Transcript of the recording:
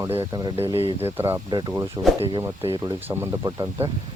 ನೋಡಿ, ಯಾಕಂದರೆ ಡೈಲಿ ಇದೇ ಥರ ಅಪ್ಡೇಟ್ಗಳು ಶುಂಠಿಗೆ ಮತ್ತು ಈರುಳ್ಳಿಗೆ ಸಂಬಂಧಪಟ್ಟಂತೆ.